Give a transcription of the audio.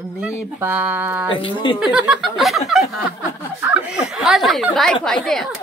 नेपाल। अझै भाइ खुवाइदे।